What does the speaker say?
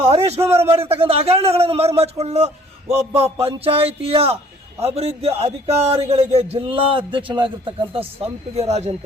ಹರೀಶ್ ಕುಮಾರ್ ಮಾಡಿರ್ತಕ್ಕಂಥ ಹಗರಣಗಳನ್ನು ಮರುಮಾಚಿಕೊಳ್ಳಲು ಒಬ್ಬ ಪಂಚಾಯಿತಿಯ ಅಭಿವೃದ್ಧಿ ಅಧಿಕಾರಿಗಳಿಗೆ ಜಿಲ್ಲಾ ಅಧ್ಯಕ್ಷನಾಗಿರ್ತಕ್ಕಂಥ ಸಂಪಿಗೆ ರಾಜ್ ಅಂತ.